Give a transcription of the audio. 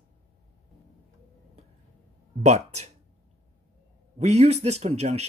But. We use this conjunction.